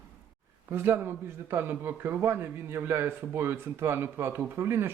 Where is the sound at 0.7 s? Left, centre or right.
Right.